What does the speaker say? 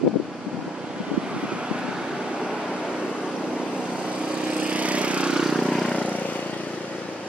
(no speech)